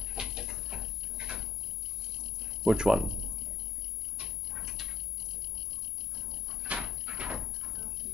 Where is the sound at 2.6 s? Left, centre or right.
Centre.